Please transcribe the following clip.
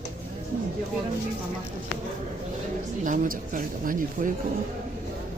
나무 젓갈도 많이 보이고.